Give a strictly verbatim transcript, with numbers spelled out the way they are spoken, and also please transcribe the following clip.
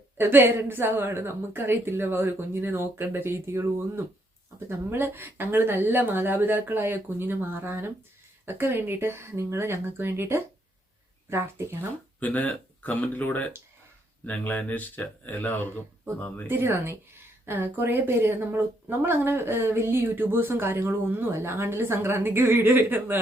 Parents ആവുകയാണ്. നമുക്കറിയത്തില്ല ഒരു കുഞ്ഞിനെ നോക്കേണ്ട രീതികളും ഒന്നും. അപ്പം നമ്മൾ ഞങ്ങൾ നല്ല മാതാപിതാക്കളായ കുഞ്ഞിന് മാറാനും ഒക്കെ വേണ്ടിയിട്ട് നിങ്ങൾ ഞങ്ങൾക്ക് വേണ്ടിയിട്ട് പ്രാർത്ഥിക്കണം. പിന്നെ കമന്റിലൂടെ ഞങ്ങളെ അന്വേഷിച്ച എല്ലാവർക്കും നന്ദി. ഒത്തിരി നന്ദി. കുറേ പേര് നമ്മൾ നമ്മളങ്ങനെ വലിയ യൂട്യൂബേഴ്സും കാര്യങ്ങളും ഒന്നുമല്ല, ആണ്ടിൽ സംക്രാന്തിക്ക് വീഡിയോ ഇടുന്ന.